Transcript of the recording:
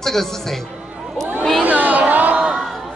这个是谁？